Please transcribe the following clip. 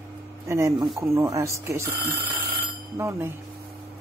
Enemmän kuin nuo äskeiset, mutta no niin.